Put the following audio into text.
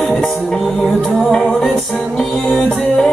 It's a new dawn, it's a new day.